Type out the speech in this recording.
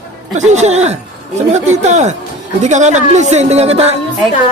Pasensya. Sa mga tita. Hindi ka nga nag-bless eh. Hindi nga kita. Eh, kung